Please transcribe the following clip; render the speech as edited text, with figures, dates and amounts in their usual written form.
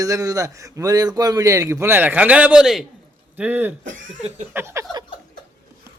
सुद्धा बरे कॉमेडी आहे की पुन्हा खांगाळा बोले. ढेर.